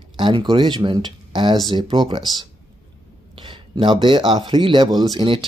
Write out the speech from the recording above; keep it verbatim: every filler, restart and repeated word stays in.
and encouragement as they progress. Now there are three levels in it.